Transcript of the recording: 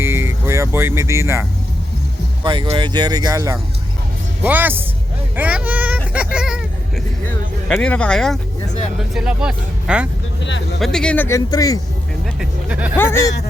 Kuya Boy Medina. Kay Kuya Jerry Galang. Boss! Kanina pa kayo? Yes, sir. Andun sila, boss. Ha? Ba't di kayo nag-entry? Hindi. Bakit?